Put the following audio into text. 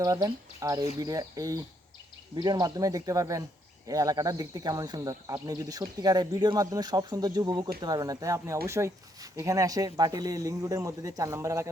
পারবেন। আর এই ভিডিওর মাধ্যমে দেখতে পারবেন এই এলাকাটা দেখতে কেমন সুন্দর। আপনি যদি সত্যিকারে ভিডিওর মাধ্যমে সব সৌন্দর্য উপভোগ করতে পারবেন না, তাই আপনি অবশ্যই এখানে এসে ভাটিয়ারী লিঙ্ক রোডের মধ্যে দিয়ে 4 নম্বর এলাকা।